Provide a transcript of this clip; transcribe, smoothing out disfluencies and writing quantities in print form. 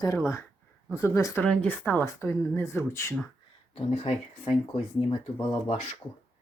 Терла. Ну, з одної сторони дістала, з тої незручно. То нехай Санько зніме ту балабашку.